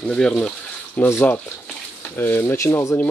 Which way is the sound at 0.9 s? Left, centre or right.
Left.